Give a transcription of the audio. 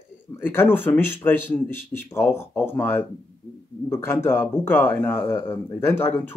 Ich kann nur für mich sprechen, ich brauche auch mal ein bekannter Booker einer Eventagentur.